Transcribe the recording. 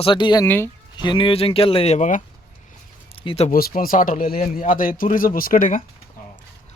साठी यांनी हे नियोजन केलं आहे. हे बघा, इथं भूस पण साठवलेलं आहे यांनी. आता हे तुरीचं भुसकट आहे का?